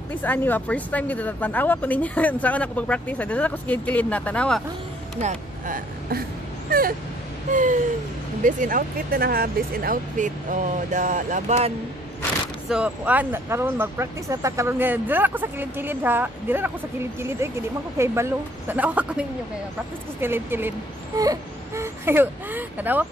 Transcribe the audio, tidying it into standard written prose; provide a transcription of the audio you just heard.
Practice ani ba, first time gid tanawa ko ninyo sa ako pag-practice. Dito ako sa kilid-kilid na tanawa. Na best in outfit na ha, best in outfit. Oh, da laban. So kuan karon mag-practice na ta karon nga dira ako sa kilid-kilid ha. Dira ako sa kilid-kilid ay kay di man ko kay balo. Tanawa ko ninyo kaya practice ko sa kilid-kilid. Ayo, tanawa.